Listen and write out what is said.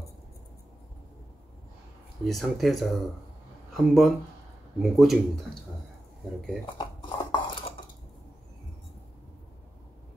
이 상태에서 한번 묶어줍니다. 자, 이렇게.